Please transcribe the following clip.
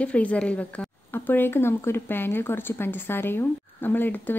ഫ്രീസറിൽ വെക്കാം. അപ്പോഴേക്ക് നമുക്കൊരു പാനിൽ കുറച്ച് പഞ്ചസാരയും നമ്മൾ എടുത്ത്